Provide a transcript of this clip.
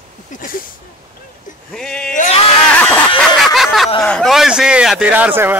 Hoy sí, a tirarse, güey.